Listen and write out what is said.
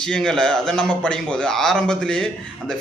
விஷயங்களை அதை நம்ம படிக்கும்போது ஆரம்பத்திலேயே அந்த